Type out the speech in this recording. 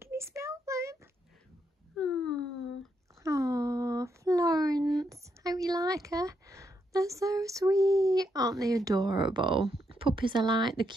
Can you smell them? Oh, Florence. Hope you like her. They're so sweet. Aren't they adorable? Puppies are like the